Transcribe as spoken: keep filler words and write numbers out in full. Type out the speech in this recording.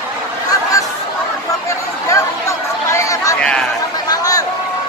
Kita dua periode untuk supaya M R T Ya. bisa sampai Malang.